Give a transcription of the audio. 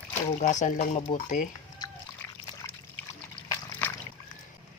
So, hugasan lang mabuti.